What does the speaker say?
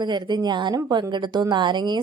കരുതി ഞാനും പങ്കെടുത്തു. നാരങ്ങയും.